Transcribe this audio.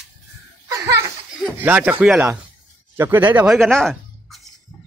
ला चक्कुया ला, चक्कू धई दे होएगा ना।